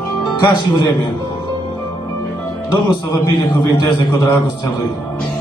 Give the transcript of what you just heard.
Ca și vreme. Domnul să vă binecuvinteze cu dragostea Lui.